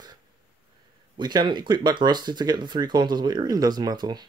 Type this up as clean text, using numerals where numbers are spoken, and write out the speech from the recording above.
We can equip back Rusty to get the 3 counters, but it really doesn't matter.